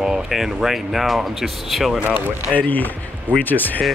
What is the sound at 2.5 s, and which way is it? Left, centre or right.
Speech, left.